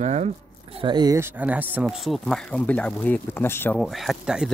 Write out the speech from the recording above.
تمام. فايش أنا هسه مبسوط معهم، بيلعبوا هيك بتنشروا، حتى إذا.